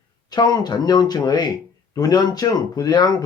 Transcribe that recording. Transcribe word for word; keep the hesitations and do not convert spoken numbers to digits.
청장년층의 노년층 부양.